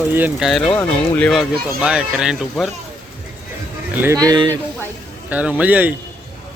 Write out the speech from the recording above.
એને કાયરો અને હું લેવા ગયો તો બાઇક રેન્ટ ઉપર, એટલે એ બે કાયરો મજા આવી.